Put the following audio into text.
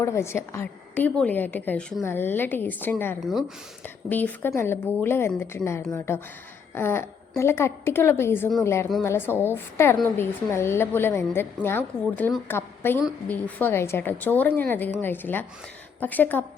വെച്ച് അടിപൊളിയായിട്ട് കഴിച്ചു. നല്ല ടേസ്റ്റ് ഉണ്ടായിരുന്നു. ബീഫൊക്കെ നല്ലപോലെ വെന്തിട്ടുണ്ടായിരുന്നു കേട്ടോ. നല്ല കട്ടിക്കുള്ള പീസൊന്നും ഇല്ലായിരുന്നു, നല്ല സോഫ്റ്റായിരുന്നു ബീഫ്, നല്ലപോലെ വെന്ത്. ഞാൻ കൂടുതലും കപ്പയും ബീഫുമാണ് കഴിച്ചത് കേട്ടോ. ചോറ് ഞാൻ അധികം കഴിച്ചില്ല, പക്ഷേ കപ്പ.